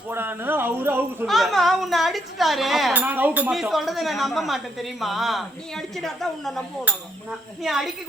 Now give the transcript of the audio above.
போடான்னு அவரு அவுக்கு சொல்லுவாரு. ஆமா, உன்னை அடிச்சிட்டாரு. அப்ப நாங்க அவுக்க மாட்டோம். நீ சொல்றதை நான் நம்ப மாட்டேன் தெரியுமா? நீ அடிச்சிட்டா தான் உன்னை நம்புவோம் நாங்க. நீ அடிக்க.